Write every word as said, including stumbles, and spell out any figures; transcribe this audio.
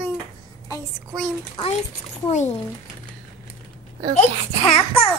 Ice cream, ice cream. Look It's taco.